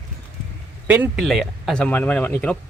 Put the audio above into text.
பெண் பிள்ளையை மன்னிக்கணும்.